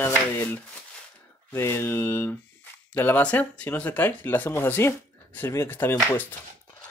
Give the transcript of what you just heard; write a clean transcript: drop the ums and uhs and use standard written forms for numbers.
Nada de la base. Si no se cae, si la hacemos así, significa que está bien puesto.